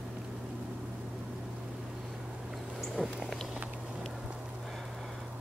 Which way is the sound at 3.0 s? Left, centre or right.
Centre.